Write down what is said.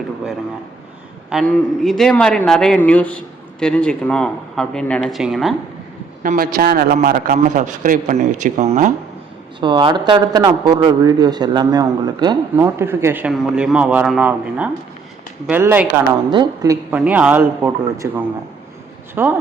போயிருங்க. அண்ட் இதே மாதிரி நிறைய நியூஸ் தெரிஞ்சுக்கணும் அப்படின்னு நினச்சிங்கன்னா நம்ம சேனலை மறக்காமல் சப்ஸ்கிரைப் பண்ணி வச்சுக்கோங்க. ஸோ அடுத்தடுத்து நான் போடுற வீடியோஸ் எல்லாமே உங்களுக்கு நோட்டிஃபிகேஷன் மூலியமாக வரணும் அப்படின்னா பெல் ஐக்கானை வந்து கிளிக் பண்ணி ஆல் போட்டு வச்சுக்கோங்க. ஸோ.